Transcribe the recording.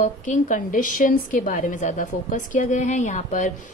Working conditions के बारे में ज़्यादा फोकस किया गया है। यहाँ पर।